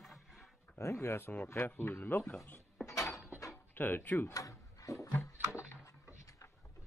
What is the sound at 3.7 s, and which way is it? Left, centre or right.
Speech, left.